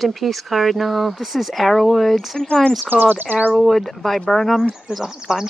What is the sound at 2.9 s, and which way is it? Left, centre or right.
Speech, right.